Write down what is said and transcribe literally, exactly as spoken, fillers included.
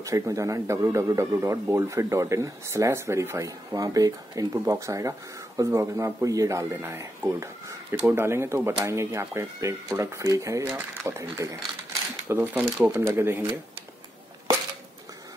Website में जाना है W W W dot Boldfit dot in slash verify. वहाँ पे एक इनपुट बॉक्स आएगा, उस बॉक्स में आपको ये डाल देना है कोड। ये कोड डालेंगे तो बताएंगे कि आपका प्रोडक्ट फेक है या ऑथेंटिक है। तो दोस्तों हम इसको ओपन करके देखेंगे।